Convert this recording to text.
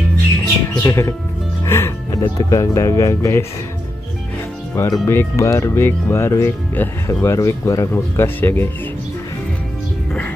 Ada tukang dagang guys. Barbik, barbik, barbik, barbik barang bekas ya guys.